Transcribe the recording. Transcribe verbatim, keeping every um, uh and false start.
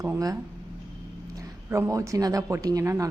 ரொம்பவும் சின்னதாக போட்டிங்கன்னா நல்லா.